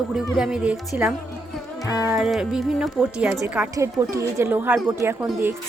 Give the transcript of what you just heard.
ঘুরে ঘুরে আমি দেখছিলাম। আর বিভিন্ন পটি আছে, কাঠের পটি, এই যে লোহার পটি এখন দেখছি।